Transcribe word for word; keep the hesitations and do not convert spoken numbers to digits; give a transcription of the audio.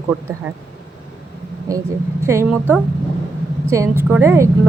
করতে হয়। এই যে সেই মতো চেঞ্জ করে এগুলো।